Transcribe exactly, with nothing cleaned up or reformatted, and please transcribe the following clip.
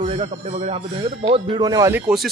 उड़ेगा, कपड़े वगैरह यहाँ पे धोएंगे, तो बहुत भीड़ होने वाली। कोशिश।